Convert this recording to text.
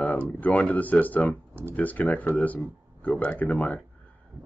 Go into the system, disconnect for this, and go back into my